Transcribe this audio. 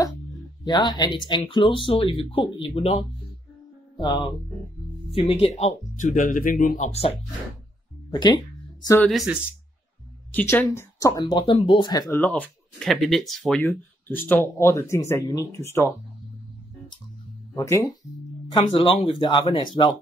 Yeah, and it's enclosed, so if you cook, it will not fumigate out to the living room outside. Okay, so this is kitchen. Top and bottom both have a lot of cabinets for you to store all the things that you need to store. Okay, comes along with the oven as well.